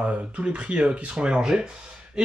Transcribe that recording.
tous les prix qui seront mélangés. Et